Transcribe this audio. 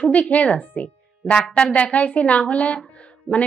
ওষুধই খেয়ে যাচ্ছি, ডাক্তার দেখাইছি, না হলে মানে।